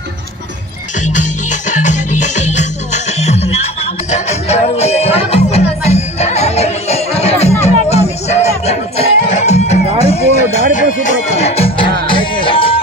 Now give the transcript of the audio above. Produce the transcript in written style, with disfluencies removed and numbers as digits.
Daddy phone super.